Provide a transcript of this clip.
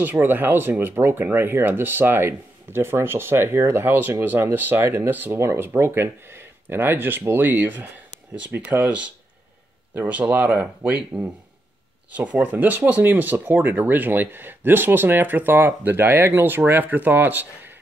This is where the housing was broken, right here on this side. The differential sat here, the housing was on this side, and this is the one that was broken. And I just believe it's because there was a lot of weight and so forth. And this wasn't even supported originally. This was an afterthought. The diagonals were afterthoughts.